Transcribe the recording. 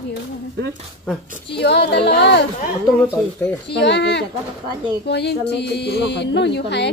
Chị vô ta lo. Chị vô ha. Mua yên chị nó nhiều hay.